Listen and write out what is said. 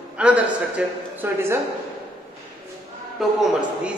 Another structure. So it is a topomers. These